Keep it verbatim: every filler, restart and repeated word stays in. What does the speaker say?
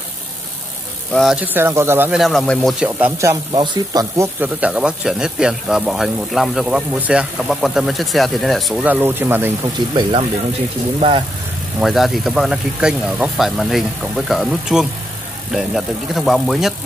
Và chiếc xe đang có giá bán bên em là mười một triệu tám trăm, bao ship toàn quốc cho tất cả các bác chuyển hết tiền và bảo hành một năm cho các bác mua xe. Các bác quan tâm đến chiếc xe thì liên hệ số Zalo trên màn hình không chín bảy năm bảy không chín chín bốn ba. Ngoài ra thì các bác đăng ký kênh ở góc phải màn hình cộng với cả ấn nút chuông để nhận được những cái thông báo mới nhất.